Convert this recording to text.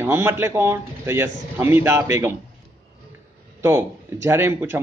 હમ એટલે કોણ? તો યસ, હમીદા બેગમ. તો જ્યારે એમ પૂછવામાં